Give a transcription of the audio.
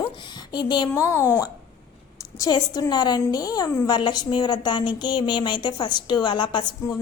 ఇదేమో చేస్తున్నారండి వరలక్ష్మి వ్రతానికి. మేమైతే ఫస్ట్ అలా పసుపు.